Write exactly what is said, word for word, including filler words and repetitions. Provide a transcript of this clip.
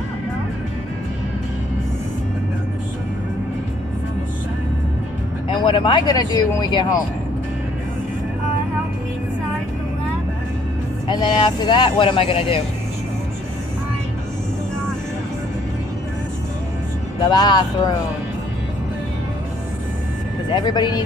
And what am I gonna do when we get home? Uh, help me sign the left. And then after that, what am I gonna do? I do not know. The bathroom. 'Cause everybody needs